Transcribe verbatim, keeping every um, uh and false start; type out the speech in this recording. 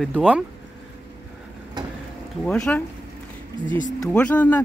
Дом тоже. Здесь тоже.